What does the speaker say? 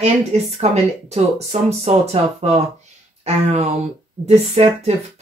End is coming to some sort of deceptive.